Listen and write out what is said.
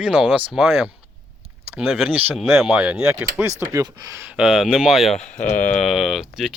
У нас має, не, вірніше, не має ніяких виступів, немає.